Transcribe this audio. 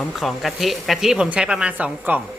ของกะทิกะทิผมใช้ประมาณ 2 กล่อง